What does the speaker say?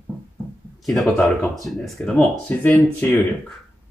聞いたことあるかもしれないですけども、自然治癒力。